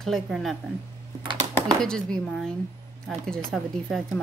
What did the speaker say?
Click or nothing. It could just be mine. I could just have a defect in my